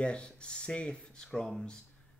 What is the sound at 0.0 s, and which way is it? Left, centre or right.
Speech, centre.